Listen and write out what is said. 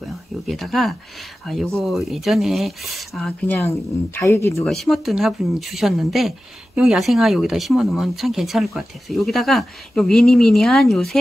여기에다가 요거 예전에 그냥 다육이 누가 심었던 화분 주셨는데 요 야생화 여기다 심어 놓으면 참 괜찮을 것 같아요. 여기다가 요 미니미니한 요 새.